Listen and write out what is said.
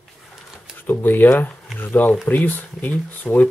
Чтобы я ждал приз и свой.